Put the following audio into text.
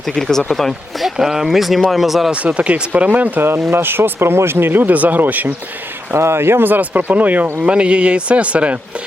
Кілька запитань. Ми знімаємо зараз такий експеримент, на що спроможні люди за гроші. Я вам зараз пропоную, в мене є яйце сире.